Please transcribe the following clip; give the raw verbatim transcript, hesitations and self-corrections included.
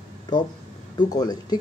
Top to college, ठीक।